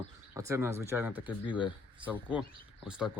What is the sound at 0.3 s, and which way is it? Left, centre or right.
Speech, centre.